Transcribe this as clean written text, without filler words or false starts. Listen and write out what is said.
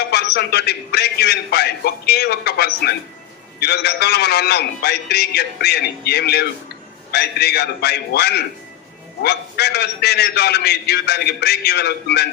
Person తోటి break even point, ఒకే ఒక్క person అని. ఈరోజు గతంలో మనం అన్నాం by 3 get free అని. ఏం లేవు, బై 3 కాదు, బై 1. ఒక్కటి వస్తేనే చాలు మీ జీవితానికి బ్రేక్ ఈవెన్ వస్తుందంటే.